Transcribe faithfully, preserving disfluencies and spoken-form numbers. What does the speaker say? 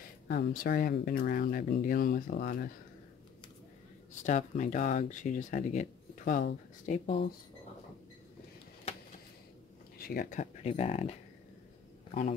Um, sorry I haven't been around. I've been dealing with a lot of stuff. My dog, she just had to get twelve staples. She got cut pretty bad on a